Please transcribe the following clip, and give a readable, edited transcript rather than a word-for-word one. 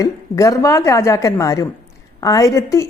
ഗർവാൾ രാജാക്കന്മാരും 1000.